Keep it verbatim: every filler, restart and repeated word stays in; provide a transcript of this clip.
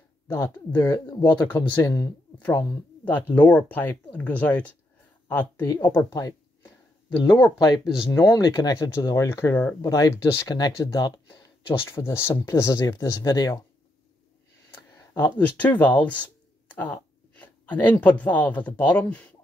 that the water comes in from that lower pipe and goes out at the upper pipe. The lower pipe is normally connected to the oil cooler, but I've disconnected that just for the simplicity of this video. Uh, there's two valves, uh, an input valve at the bottom.